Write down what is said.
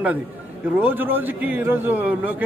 రోజు రోజుకి ఈరోజు లోకేష్.